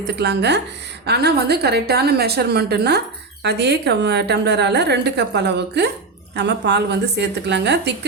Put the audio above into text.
சேர்த்துக்கலாங்க. ஆனால் வந்து கரெக்டான மெஷர்மெண்ட்டுன்னா அதே டம்ளரால் 2 கப் அளவுக்கு நம்ம பால் வந்து சேர்த்துக்கலாங்க. திக்கு.